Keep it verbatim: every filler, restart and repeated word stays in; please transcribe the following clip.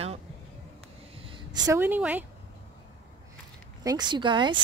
Out. So anyway, thanks you guys.